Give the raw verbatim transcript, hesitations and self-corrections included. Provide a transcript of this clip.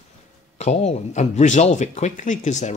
Call and, and resolve it quickly, because they're